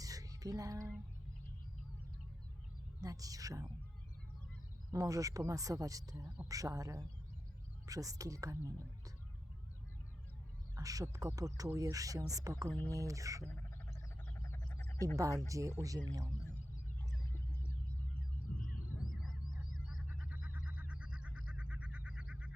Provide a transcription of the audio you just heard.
Chwilę na ciszę. Możesz pomasować te obszary przez kilka minut, a szybko poczujesz się spokojniejszy i bardziej uziemiony.